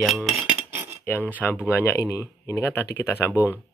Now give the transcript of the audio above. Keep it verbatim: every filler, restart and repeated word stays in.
Yang yang sambungannya ini, ini kan tadi kita sambung.